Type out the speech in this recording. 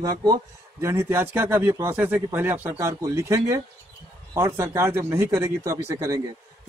विभाग को। जनहित याचिका का भी ये प्रोसेस है कि पहले आप सरकार को लिखेंगे और सरकार जब नहीं करेगी तो आप इसे करेंगे।